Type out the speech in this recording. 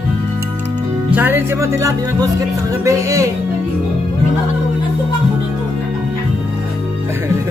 Challenge mo tilap yung basket sa gabi eh.